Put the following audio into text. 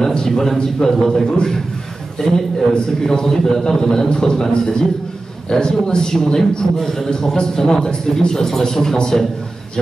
Qui vole un petit peu à droite à gauche, et ce que j'ai entendu de la part de Madame Trautmann, c'est-à-dire, elle a dit on a eu le courage de mettre en place notamment un tax plugin sur les transactions financières.